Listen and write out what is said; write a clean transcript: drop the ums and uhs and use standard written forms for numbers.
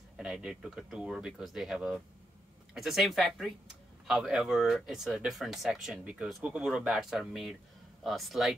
And I did took a tour because they have it's the same factory. However, it's a different section because Kookaburra bats are made